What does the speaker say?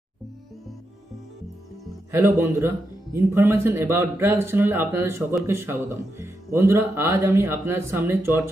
Hello বন্ধুরা, information about drugs চ্যানেলে আপনাদের সকলকে স্বাগতম। বন্ধুরা, আজ আমি আপনার সামনে চর্চা